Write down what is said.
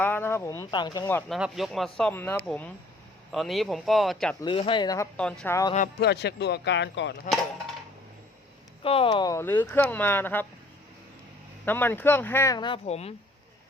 นะครับผมต่างจังหวัดนะครับ ยกมาซ่อมนะครับผม ตอนนี้ผมก็จัดรื้อให้นะครับ ตอนเช้านะครับ เพื่อเช็คดูอาการก่อนนะครับผม ก็รื้อเครื่องมานะครับ น้ำมันเครื่องแห้งนะครับผม